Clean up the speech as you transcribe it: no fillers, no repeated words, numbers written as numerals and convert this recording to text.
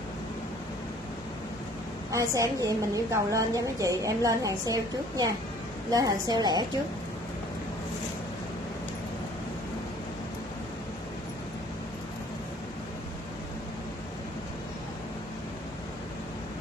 Ai xem gì mình yêu cầu lên nha mấy chị, em lên hàng sale trước nha, lên hàng sale lẻ trước.